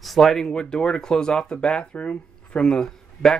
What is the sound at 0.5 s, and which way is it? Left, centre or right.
Speech, centre.